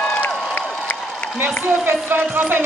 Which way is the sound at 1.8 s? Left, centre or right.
Right.